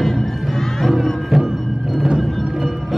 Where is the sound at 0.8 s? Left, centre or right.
Centre.